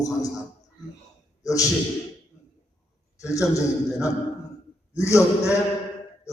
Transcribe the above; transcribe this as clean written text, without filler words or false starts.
감사합니다. 역시 결정적인 때는 6.25 때.